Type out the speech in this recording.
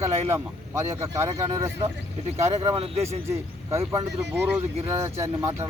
లైలమ్మ వారి యొక్క కార్యక్రమాన్ని నిర్వహిస్తున్నాం. ఇటు కార్యక్రమాన్ని ఉద్దేశించి కవి పండితుడు బోరోజు గిరిరాజాచార్యని మాట్లాడారు.